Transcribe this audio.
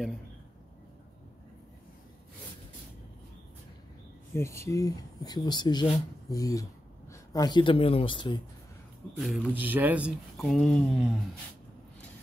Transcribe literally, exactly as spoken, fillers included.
Né? E aqui o que vocês já viram. Aqui também eu não mostrei. É, Loddigesii com...